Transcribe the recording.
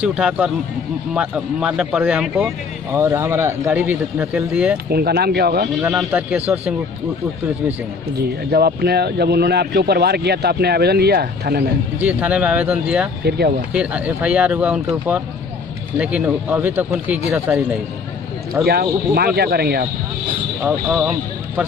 उठाकर मारने पड़ गए हमको और हमारा गाड़ी भी धकेल दिए। उनका नाम क्या होगा? उनका नाम तारकेश्वर सिंह उर्फ पृथ्वी सिंह है। जी, जब उन्होंने आपके ऊपर वार किया तो आपने आवेदन दिया थाने में? जी, थाने में आवेदन दिया। फिर क्या हुआ? फिर FIR हुआ उनके ऊपर, लेकिन अभी तक उनकी गिरफ्तारी नहीं हुई। और क्या मांग क्या करेंगे आप? और हम।